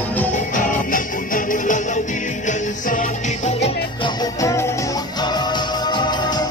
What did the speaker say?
Lalawigan sa tibuok.